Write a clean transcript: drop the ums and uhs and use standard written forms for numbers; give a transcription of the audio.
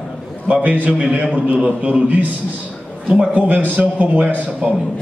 Uma vez eu me lembro do Dr. Ulisses, numa convenção como essa, Paulinho.